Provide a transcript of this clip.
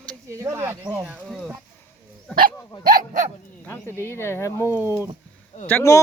ทางที่ดีเลยให้หมู่ จักโม